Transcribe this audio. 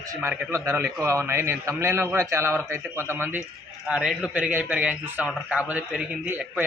మార్కెట్లో ధరలు ఎక్కువగా ఉన్నాయి. నేను తమిళలో కూడా చాలా వరకు అయితే కొంతమంది రేట్లు పెరిగాయి పెరిగాయని చూస్తూ ఉంటారు. కాకపోతే పెరిగింది ఎక్కువ.